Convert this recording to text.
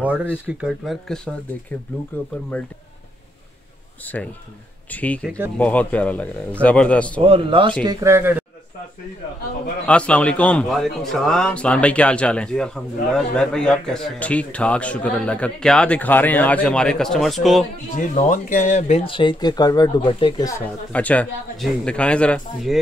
Border इसकी cut work के साथ देखिए, ब्लू के ऊपर मल्टी। सही, ठीक है, बहुत प्यारा लग रहा है, जबरदस्त। और लास्ट एक रहेगा। अस्सलाम वालेकुम। वालेकुम सलाम। सलाम भाई, क्या हाल चाल है? जी अल्हम्दुलिल्लाह। जुबैर भाई आप कैसे हैं? ठीक ठाक, शुक्र अल्लाह का। क्या दिखा रहे हैं आज हमारे कस्टमर्स को? जी लॉन के हैं, बिन शहीद के कटवर्क दुपट्टे के साथ। अच्छा जी, दिखाएं जरा। ये।